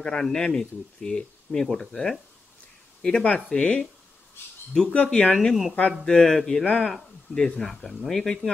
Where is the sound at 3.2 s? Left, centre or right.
Centre.